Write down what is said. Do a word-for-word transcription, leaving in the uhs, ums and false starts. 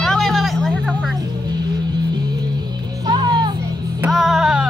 Oh, wait, wait, wait. Let her go first. Oh.